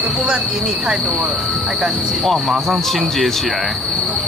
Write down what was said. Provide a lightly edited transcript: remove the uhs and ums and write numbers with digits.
这部分赢你太多了，太干净。哇，马上清洁起来。